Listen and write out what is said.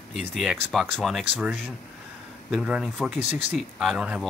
Is the Xbox One X version going to be running 4K 60? I don't have